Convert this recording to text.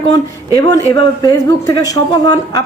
এবং এভাবে ফেসবুক থেকে সফল হন।